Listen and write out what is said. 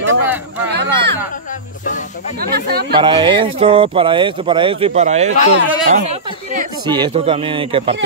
Para esto, para esto, para esto y para esto. ¿Ah? Sí, esto también hay que partir.